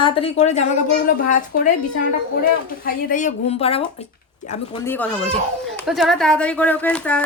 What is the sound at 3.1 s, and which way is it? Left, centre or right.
Speech, left.